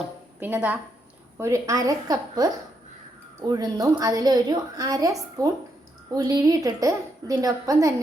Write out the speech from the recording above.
പിന്നെ ദാ ഒരു അര കപ്പ് ഉഴുന്നും അതിലൊരു അര സ്പൂൺ ഉലുവ ഇട്ടിട്ട് ഇതിന്റെ ഒപ്പം തന്നെ.